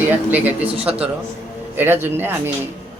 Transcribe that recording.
লিখে দিয়েছি 17। এটার জন্যে আমি।